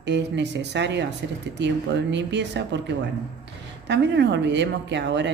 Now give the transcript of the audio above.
Es necesario hacer este tiempo de limpieza porque, bueno, también no nos olvidemos que ahora